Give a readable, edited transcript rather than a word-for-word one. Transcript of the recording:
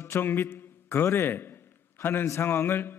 촉 및 거래하는 상황을.